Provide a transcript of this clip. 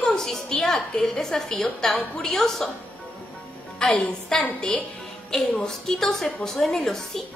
Consistía aquel desafío tan curioso. Al instante, el mosquito se posó en el hocico.